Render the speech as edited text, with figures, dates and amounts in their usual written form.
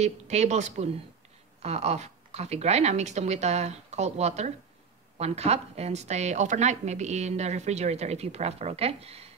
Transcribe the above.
Tablespoon of coffee grind. I mix them with cold water, 1 cup, and stay overnight, maybe in the refrigerator if you prefer, okay?